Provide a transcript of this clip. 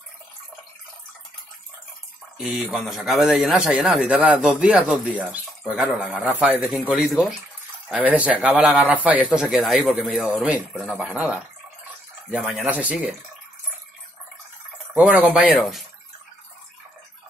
Y cuando se acabe de llenar, se ha llenado. Si tarda 2 días, 2 días. Pues claro, la garrafa es de 5 litros. A veces se acaba la garrafa y esto se queda ahí porque me he ido a dormir. Pero no pasa nada. Ya mañana se sigue. Pues bueno, compañeros.